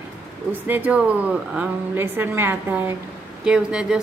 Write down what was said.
उसने जो लेसन में आता है कि उसने जो।